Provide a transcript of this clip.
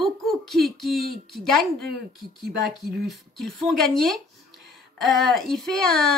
Beaucoup qui gagnent, qui le font gagner. Il fait un.